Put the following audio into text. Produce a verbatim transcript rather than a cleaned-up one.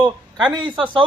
కనీస సౌ.